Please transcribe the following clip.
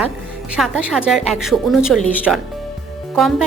27,139 জন। কম।